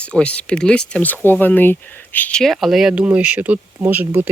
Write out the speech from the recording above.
Ось під листям схований ще, але я думаю, що тут можуть бути.